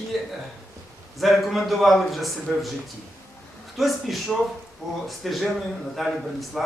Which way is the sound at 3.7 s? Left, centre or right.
Centre.